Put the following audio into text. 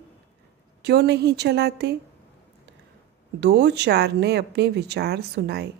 क्यों नहीं चलाते? दो चार ने अपने विचार सुनाए।